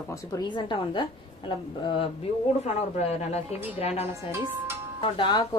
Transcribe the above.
இருக்கும். ஸோ இப்போ ரீசெண்டாக வந்து நல்லா பியூட்டிஃபுல்லான ஒரு நல்லா ஹெவி கிராண்டான சாரீஸ். டார்க்.